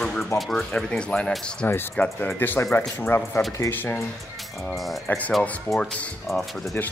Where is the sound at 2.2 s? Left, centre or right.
Left.